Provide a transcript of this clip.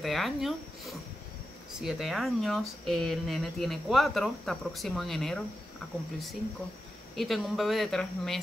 Años. 7 años. El nene tiene 4, está próximo en enero a cumplir 5. Y tengo un bebé de 3 meses.